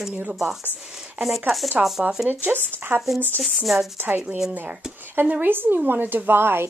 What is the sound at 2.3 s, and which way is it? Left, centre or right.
Speech, right.